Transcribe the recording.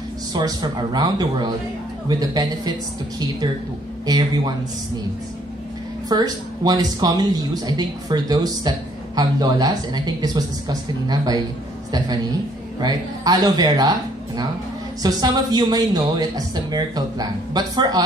Sourced from around the world with the benefits to cater to everyone's needs. First, one is commonly used, I think for those that have lolas, and I think this was discussed kanina by Stephanie, right? Aloe vera, no? So some of you may know it as the miracle plant. But for us,